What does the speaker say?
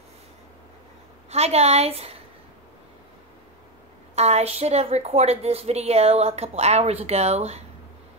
Hi guys. I should have recorded this video a couple hours ago.